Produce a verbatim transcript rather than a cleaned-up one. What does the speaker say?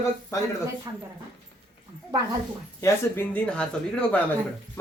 बघ, माझ्याकडे बघ. नाही, थांब जरा. बाळ घाल तू घाल. हे असं बिंदीन हार चालू. इकडे बघ बाळा माझ्याकडे.